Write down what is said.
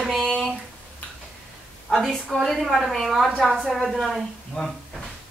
මේ අද ඉස්කෝලේදී මට මේ මාර චාන්ස් එකක් වැදුනානේ. මොකක්ද?